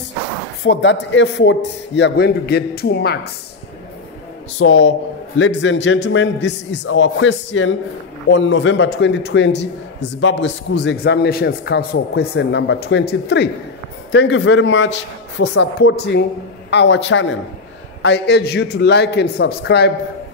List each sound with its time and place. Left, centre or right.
0.7 s a man's voice: left
4.6 s a man's voice: left